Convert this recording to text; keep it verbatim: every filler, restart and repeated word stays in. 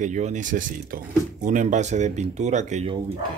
Que yo necesito un envase de pintura que yo ubiqué.